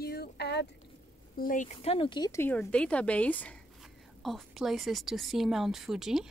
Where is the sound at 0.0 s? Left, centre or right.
Left.